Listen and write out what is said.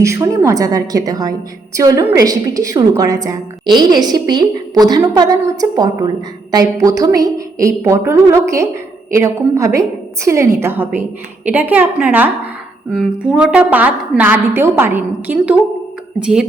ভীষণই মজাদার খেতে হয়। চলুন রেসিপিটি শুরু করা যাক। এই রেসিপির প্রধান উপাদান হচ্ছে পটল। তাই প্রথমেই এই পটলগুলোকে এরকমভাবে ছিলে নিতে হবে। এটাকে আপনারা পুরোটা বাদ না দিতেও পারেন, কিন্তু যেহেতু